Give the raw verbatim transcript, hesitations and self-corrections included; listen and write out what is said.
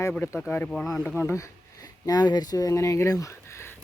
പിടുത്തക്കാർ പോണ കണ്ടുകൊണ്ട് ഞാൻ വിചാരിച്ചു എങ്ങനെയെങ്കിലും.